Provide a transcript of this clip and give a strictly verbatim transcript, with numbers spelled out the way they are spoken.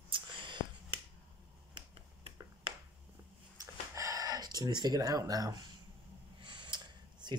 Kiwi's figured it out now. See.